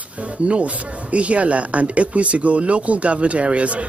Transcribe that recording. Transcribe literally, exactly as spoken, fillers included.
North, Ihiala and Ekwusigo local government areas.